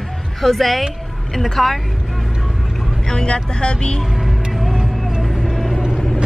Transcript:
Jose in the car, and we got the hubby.